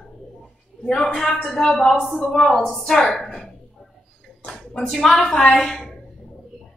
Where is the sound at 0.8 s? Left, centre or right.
Centre.